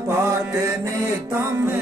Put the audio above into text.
पाक ने तम।